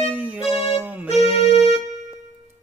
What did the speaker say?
में।